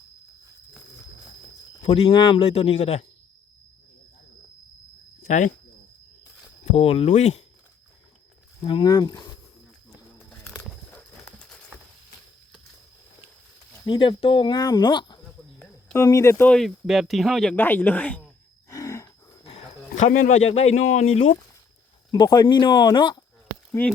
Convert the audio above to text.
พอดีงามเลยตัวนี้ก็ได้ ใช่ โพลุย งามงาม มีแต่โตงามเนาะ เออมีแต่โตแบบที่เฮาอยากได้เลย คันแม่นว่าอยากได้นอนี่ลุบ บ่ค่อยมีนอเนาะ มี